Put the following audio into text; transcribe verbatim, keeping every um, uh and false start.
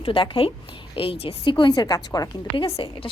একটু দেখাই, এই যে সিকোয়েন্সের কাজ করা কিন্তু, ঠিক আছে? এটা।